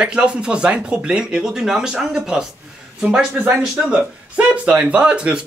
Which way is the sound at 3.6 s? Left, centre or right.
Centre.